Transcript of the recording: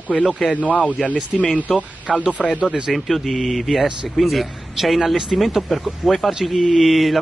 Quello che è il know-how di allestimento caldo-freddo, ad esempio di VS, quindi c'è in allestimento per... Vuoi farci